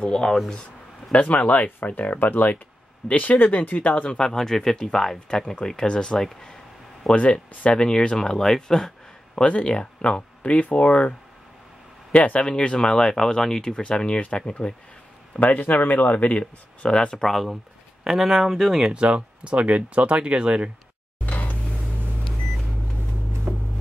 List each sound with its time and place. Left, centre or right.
0.0 s speech: centre
1.1 s speech: left
4.3 s speech: centre
6.2 s a sound: centre
7.7 s speech: centre
9.3 s speech: left
12.4 s speech: centre
15.3 s speech: left
17.2 s speech: centre
18.0 s speech: centre
18.9 s speech: right
21.3 s music: left
23.5 s a sound: right